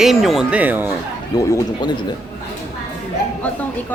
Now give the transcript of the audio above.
게임 용어인데 요거 좀 꺼내줄래요? 어떤 이거?